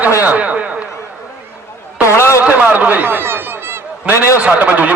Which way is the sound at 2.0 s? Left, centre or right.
Left.